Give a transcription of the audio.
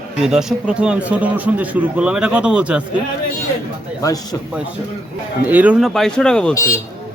প্রিয় দর্শক, প্রথমে আমি ছোট রসুন দিয়ে শুরু করলাম। এটা কত বলছে আজকে? 2200। 2200। মানে এই রসুনটা 2200 টাকা বলছে।